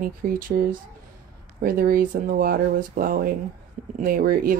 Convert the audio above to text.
Creatures were the reason the water was glowing. They were either